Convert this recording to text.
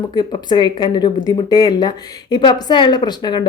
നമുക്ക് പപ്സ് കഴിക്കാനൊരു ബുദ്ധിമുട്ടേ അല്ല. ഈ പപ്സായുള്ള പ്രശ്നം കണ്ടോ?